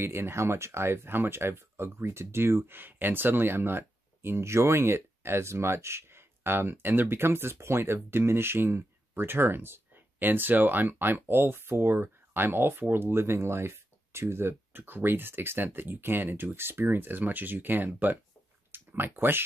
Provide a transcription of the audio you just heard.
In how much I've agreed to do, and suddenly I'm not enjoying it as much, and there becomes this point of diminishing returns. And so I'm all for living life to the greatest extent that you can and to experience as much as you can. But my question